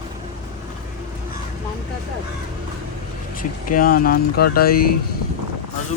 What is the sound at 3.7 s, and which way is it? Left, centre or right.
Speech, left.